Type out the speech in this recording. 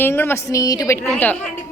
నేను కూడా మస్తు నీట్గా పెట్టుకుంటా.